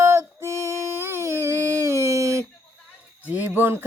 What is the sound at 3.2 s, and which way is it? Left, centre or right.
Speech, right.